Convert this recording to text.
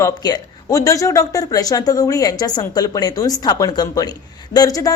Crop care, उद्योजक doctor Prashant गवळी यांच्या संकल्पनेतून स्थापन कंपनी. दर्जेदार.